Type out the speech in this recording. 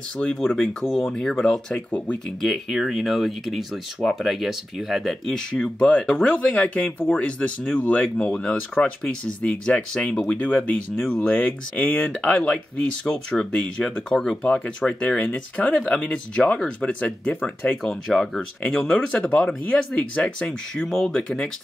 Sleeve would have been cool on here, but I'll take what we can get here. You know, you could easily swap it, I guess, if you had that issue. But the real thing I came for is this new leg mold. Now, this crotch piece is the exact same, but we do have these new legs, and I like the sculpture of these. You have the cargo pockets right there, and it's kind of, I mean, it's joggers, but it's a different take on joggers. And you'll notice at the bottom, he has the exact same shoe mold that connects to